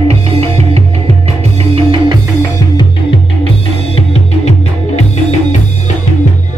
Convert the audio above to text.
(no speech)